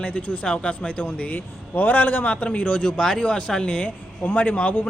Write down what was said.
అయితే చూసే అవకాశం అయితే ఉంది. ఓవరాల్గా మాత్రం ఈరోజు భారీ వర్షాలని ఉమ్మడి మహబూబ్